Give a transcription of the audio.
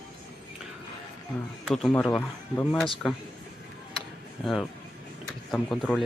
Тут умерла БМС-ка. Там контроль.